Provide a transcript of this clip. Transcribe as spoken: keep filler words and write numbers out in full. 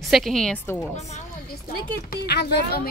Secondhand stores. Look at this. I love.